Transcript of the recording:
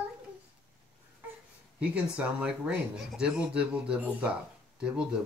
He can sound like rain. Dibble, dibble, dibble, dop. Dibble, dibble.